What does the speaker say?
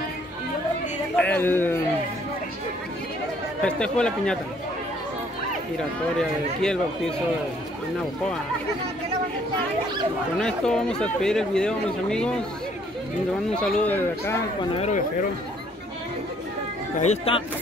El festejo de la piñata giratoria de aquí el bautizo de Navojoa. Con esto vamos a despedir el video, mis amigos. Les mando un saludo desde acá, el Panadero Viajero. Ahí está.